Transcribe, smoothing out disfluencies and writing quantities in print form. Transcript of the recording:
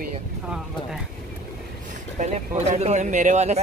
हाँ पता है। पहले तुमने मेरे वाले।